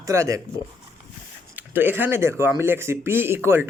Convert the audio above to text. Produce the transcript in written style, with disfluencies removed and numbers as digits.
দেখব। তো এখানে দেখো, আমি লিখছি P equal.